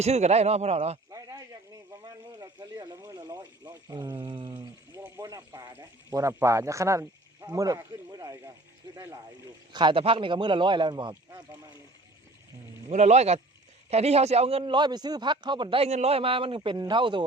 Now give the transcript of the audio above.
ซื้อก็ได้เนาะพ่อเฒ่าเนาะ รายได้จากนี่ประมาณมื้อละเฉลี่ยละมื้อละ 100 100 บ่นับปลานะ บ่นับปลา ขนาด ถ้าเอาปลาขึ้นมื้อใดก็คือได้หลายอยู่ ขายแต่ผักนี่ก็มื้อละ 100 แล้วแม่นบ่ครับ ประมาณนี้ มื้อละ 100 ก็แทนที่เฮาสิเอาเงิน 100 ไปซื้อผัก เฮาบัดได้เงิน 100 มา มันก็เป็นเท่าตั